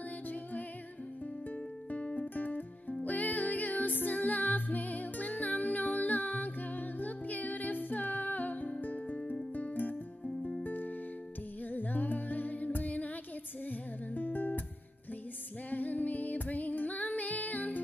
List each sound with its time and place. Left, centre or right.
0.3 s music: left
15.7 s music: left